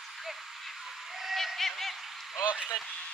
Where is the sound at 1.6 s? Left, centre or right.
Centre.